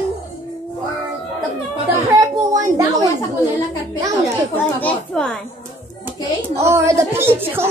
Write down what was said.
Or the purple one. That one. No lo vayas a poner en la carpeta, ¿ok? Por favor. This one. ¿Ok? No Or the peach.